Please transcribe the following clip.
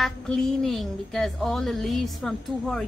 Cleaning because all the leaves from two hurricanes.